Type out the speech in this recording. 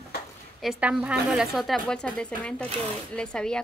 Están bajando las otras bolsas de cemento que les había